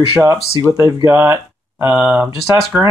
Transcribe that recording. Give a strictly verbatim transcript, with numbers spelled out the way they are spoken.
Shop, see what they've got. Um, just ask around.